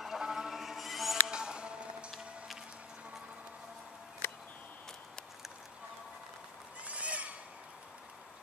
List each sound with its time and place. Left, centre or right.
0.0 s a sound: centre
1.3 s music: centre
2.0 s music: centre
6.8 s neigh: right